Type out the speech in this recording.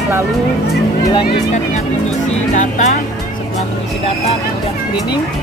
Lalu dilanjutkan dengan mengisi data. Setelah mengisi data, kemudian screening.